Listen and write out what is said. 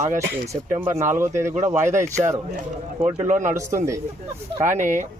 September 4వ తేదీ కూడా వాయిదా ఇచ్చారు. కోర్టులో నడుస్తుంది. కానీ